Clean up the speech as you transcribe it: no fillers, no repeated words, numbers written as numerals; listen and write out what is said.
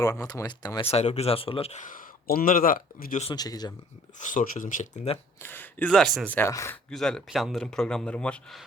Var matematikten vesaire, güzel sorular. Onları da videosunu çekeceğim soru çözüm şeklinde. İzlersiniz ya. Güzel planlarım, programlarım var.